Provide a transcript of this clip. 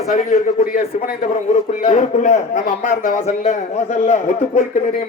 அருகில் இருக்கக்கூடிய சிவனணைந்தபுரம் ஊருக்குள்ள நம்ம அம்மா இருந்த வாசல்ல முத்துப்போல் கண்ணீரையும்.